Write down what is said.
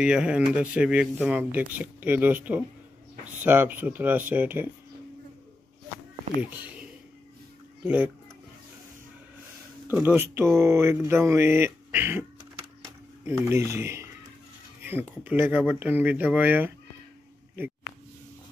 दिया है, अंदर से भी एकदम आप देख सकते हैं दोस्तों, साफ सुथरा सेट है। देखिए प्ले, तो दोस्तों एकदम ये लीजिए, इनको प्ले का बटन भी दबाया।